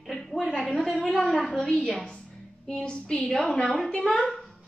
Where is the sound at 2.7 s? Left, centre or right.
Centre.